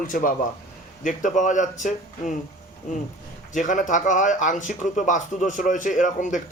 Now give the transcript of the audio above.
বলছে বাবা, দেখতে পাওয়া যাচ্ছে। হুম হুম যেখানে থাকা হয় আংশিক রূপে বাস্তুদোষ রয়েছে এরকম দেখতে।